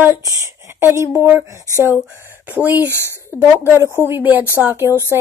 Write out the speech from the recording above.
Much anymore, so please don't go to Cooley Man Sock. It'll say